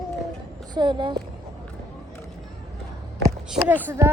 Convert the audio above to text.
Şöyle. Şurası da.